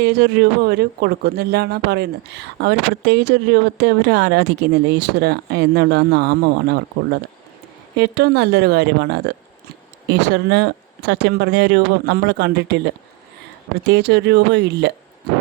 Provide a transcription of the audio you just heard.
പ്രത്യേകിച്ചൊരു രൂപം അവർ കൊടുക്കുന്നില്ല എന്നാണ് പറയുന്നത്. അവർ പ്രത്യേകിച്ചൊരു രൂപത്തെ അവർ ആരാധിക്കുന്നില്ല. ഈശ്വര എന്നുള്ള നാമമാണ് അവർക്കുള്ളത്. ഏറ്റവും നല്ലൊരു കാര്യമാണത്. ഈശ്വരന് സത്യം പറഞ്ഞ രൂപം നമ്മൾ കണ്ടിട്ടില്ല, പ്രത്യേകിച്ചൊരു രൂപം ഇല്ല.